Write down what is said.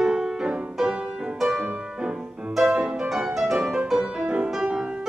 (no speech)